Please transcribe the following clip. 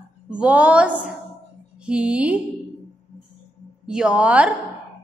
Was he your